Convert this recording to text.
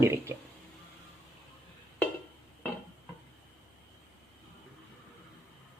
വയ്ക്കാം.